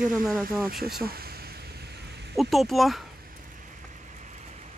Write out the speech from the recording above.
Наверное, там вообще все утопло.